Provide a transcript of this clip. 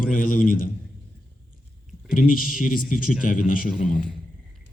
Героя Леоніда. Прийміть щирі співчуття від нашої громади.